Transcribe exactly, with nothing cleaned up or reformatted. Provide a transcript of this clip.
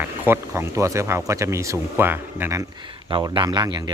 คดของตัวเสื้อเผาก็จะมีสูงกว่า ดังนั้นเราดามล่างอย่างเดียว